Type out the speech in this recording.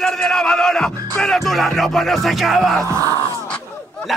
De lavadora, pero tú la ropa no secabas.